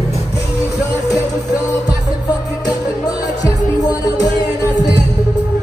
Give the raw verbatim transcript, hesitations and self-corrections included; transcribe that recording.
They just said what's up, I said fucking nothing much. Asked me what I'm wearing, I said.